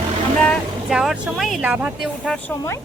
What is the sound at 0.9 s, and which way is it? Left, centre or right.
Speech, centre.